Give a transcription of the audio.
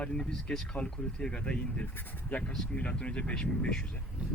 Halini biz geç kalkolitiğe kadar indirdik. Yaklaşık milattan önce 5500'e.